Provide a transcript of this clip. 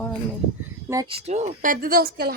Next పెద్ద దోసకాయలు.